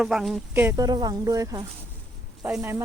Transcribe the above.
ระวังแกก็ระวังด้วยค่ะ ไปไหนมา